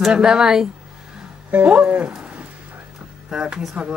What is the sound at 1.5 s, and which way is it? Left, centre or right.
Speech, right.